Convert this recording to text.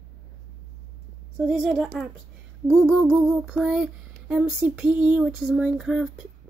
So these are the apps: Google, Google Play, MCPE, which is Minecraft.